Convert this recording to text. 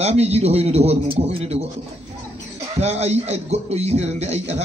Miijiiɗo hoynude hoore mum ko hoynude goɗɗo. Ta a yi'at goɗɗo yitere nde a yi'ata.